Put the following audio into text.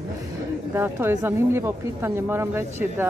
Da, to je zanimljivo pitanje. Moram reći da